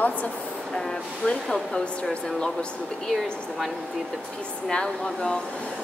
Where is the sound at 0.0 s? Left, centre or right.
Left.